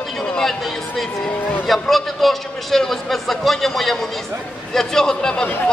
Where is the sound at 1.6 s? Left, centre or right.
Centre.